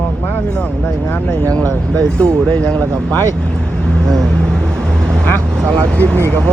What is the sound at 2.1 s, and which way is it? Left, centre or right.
Speech, centre.